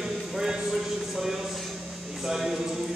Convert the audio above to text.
Mariam switch with somebody else inside you.